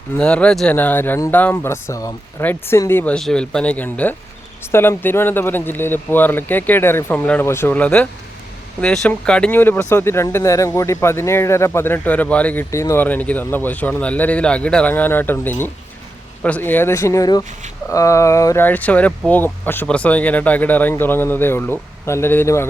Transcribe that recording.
നിറജന രണ്ടാം പ്രസവം റെഡ് സിന്ധി പശു വിൽപ്പനയ്ക്കുണ്ട്. സ്ഥലം തിരുവനന്തപുരം ജില്ലയിലെ പൂവാറിലെ KK diary ഫാമിലാണ് പശു ഉള്ളത്. ഏകദേശം കടിഞ്ഞൂല് പ്രസവത്തിൽ 2 നേരം കൂടി 17.5 18 വരെ പാല് കിട്ടിയെന്ന് പറഞ്ഞ് എനിക്ക് തന്ന പശുവാണ്. നല്ല രീതിയിൽ അകിടിറങ്ങാനായിട്ടുണ്ട്. ഇനി ഏകദേശം ഇനി ഒരാഴ്ച വരെ പോകും പശു പ്രസവിക്കാനായിട്ട്. അകിടിറങ്ങി തുടങ്ങുന്നതേ ഉള്ളൂ. നല്ല രീതിയിൽ.